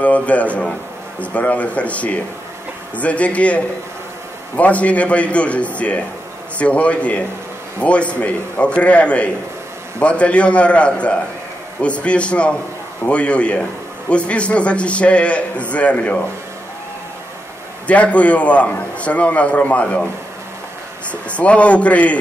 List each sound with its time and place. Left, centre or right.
0.0 s a man's voice: left
17.8 s a man's voice: centre
21.1 s a man's voice: centre